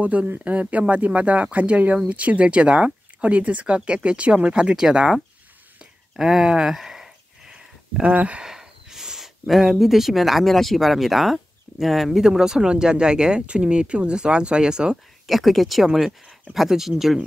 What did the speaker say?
모든 뼈마디마다 관절염이 치유될지어다. 허리 디스크가 깨끗이 치유함을 받을지어다. 믿으시면 아멘 하시기 바랍니다. 믿음으로 손을 얹은 자에게 주님이 피 묻어서 안수하여서 깨끗게 치유함을 받으신 줄.